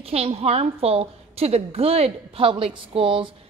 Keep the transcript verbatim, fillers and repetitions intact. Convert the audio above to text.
Became harmful to the good public schools.